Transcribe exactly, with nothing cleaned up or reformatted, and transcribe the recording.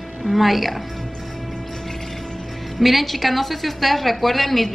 Oh my God. Miren, chicas, no sé si ustedes recuerden mis